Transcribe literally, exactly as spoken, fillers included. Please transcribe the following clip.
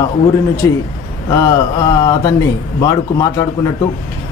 ఊరి నుంచి అతన్ని బాడుకు మాట్లాడుకున్నట్టు.